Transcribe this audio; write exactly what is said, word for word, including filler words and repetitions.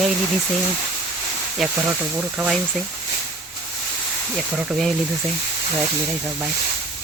લીધી છે. એક પરોઠું પૂરું ખવાયું છે, એક પરોઠું વ્યાવી લીધું છે. હવે એટલી રહી જાવ બાય.